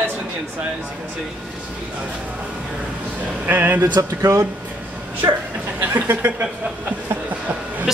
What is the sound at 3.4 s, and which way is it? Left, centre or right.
Speech, right.